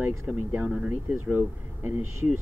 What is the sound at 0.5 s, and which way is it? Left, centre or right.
Speech, centre.